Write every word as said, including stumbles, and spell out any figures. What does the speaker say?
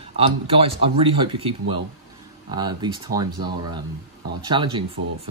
Um, guys, I really hope you're keeping well. Uh, these times are, um, are challenging for, for